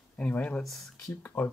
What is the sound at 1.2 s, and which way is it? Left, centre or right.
Speech, left.